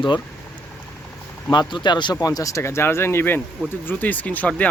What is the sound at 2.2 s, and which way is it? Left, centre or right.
Speech, left.